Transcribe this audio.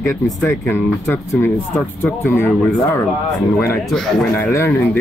Get mistaken, talk to me, start to talk to me with Arab, and when I learn in the